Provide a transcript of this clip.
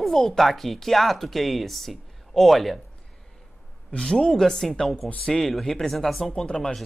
Vamos voltar aqui. Que ato que é esse? Olha, julga-se então o conselho, representação contra